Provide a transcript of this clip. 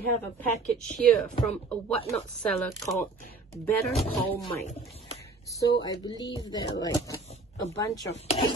We have a package here from a Whatnot seller called Better Call Mike. So I believe there are like a bunch of